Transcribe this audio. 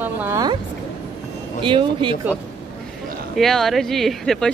Mamá e o Rico. E é hora de ir. Depois.